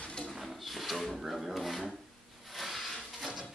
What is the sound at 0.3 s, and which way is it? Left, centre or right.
Drawer open or close, centre.